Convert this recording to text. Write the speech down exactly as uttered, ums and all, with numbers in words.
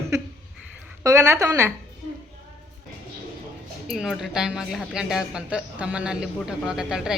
ಹೋಗೋಣ ತಮ್ಮನ. ಈಗ ನೋಡ್ರಿ, ಟೈಮ್ ಆಗಲಿ ಹತ್ತು ಗಂಟೆ ಆಗಿ ಬಂತು. ತಮ್ಮನ ಅಲ್ಲಿ ಬೂಟ್ ಹಾಕೊಳಕತ್ತಾಳ್ರಿ.